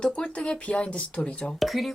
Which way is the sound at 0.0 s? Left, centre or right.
Centre.